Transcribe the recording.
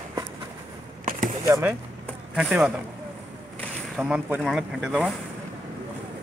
ଟିକେ ଆମେ ଫେଣ୍ଟେଇବା, ତାକୁ ସମାନ ପରିମାଣରେ ଫେଣ୍ଟେଇ ଦେବା।